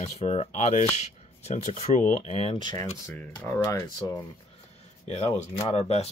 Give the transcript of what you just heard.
Transfer, Oddish, Tentacruel, and Chansey. All right, so yeah, that was not our best